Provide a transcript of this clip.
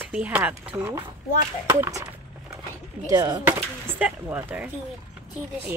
We have to water. Put the, is that water?